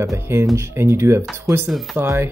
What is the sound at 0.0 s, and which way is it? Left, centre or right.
Speech, right.